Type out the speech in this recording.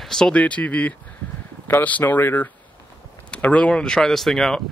Sold the ATV, got a Snowrator. I really wanted to try this thing out.